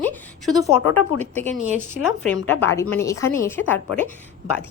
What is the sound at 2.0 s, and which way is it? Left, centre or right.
Speech, left.